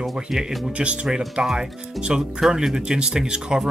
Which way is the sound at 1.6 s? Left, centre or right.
Right.